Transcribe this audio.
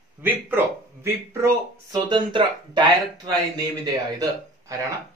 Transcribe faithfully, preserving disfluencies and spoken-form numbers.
വിപ്രോ വിപ്രോ സ്വതന്ത്ര ഡയറക്ടറായി നിയമിതയായത് ആരാണ്?